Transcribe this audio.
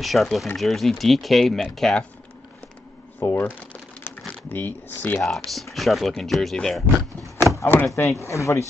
Sharp looking jersey, DK Metcalf for the Seahawks. Sharp looking jersey there. I want to thank everybody.